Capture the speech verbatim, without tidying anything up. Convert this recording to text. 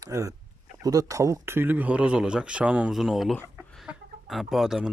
Evet. Bu da tavuk tüylü bir horoz olacak. Şamomuzun oğlu. Ha, bu adamın.